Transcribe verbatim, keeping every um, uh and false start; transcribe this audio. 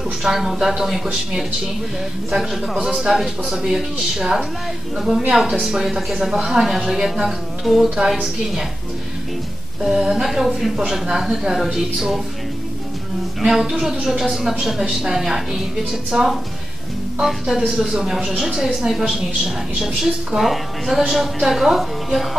Przypuszczalną datą jego śmierci, tak żeby pozostawić po sobie jakiś ślad, no bo miał te swoje takie zawahania, że jednak tutaj zginie. E, nagrał film pożegnalny dla rodziców. Miał dużo, dużo czasu na przemyślenia i wiecie co? On wtedy zrozumiał, że życie jest najważniejsze i że wszystko zależy od tego, jak